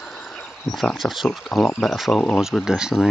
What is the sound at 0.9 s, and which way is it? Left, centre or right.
Speech, centre.